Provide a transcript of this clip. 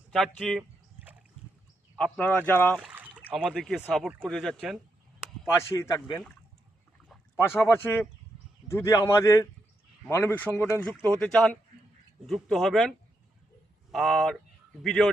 চাচ্ছি আপনারা যারা আমাদেরকে সাপোর্ট করে যাচ্ছেন পাশেই থাকবেন। পাশাপাশি যদি আমাদের মানবিক সংগঠন যুক্ত হতে চান, যুক্ত হবেন। আর ভিডিও।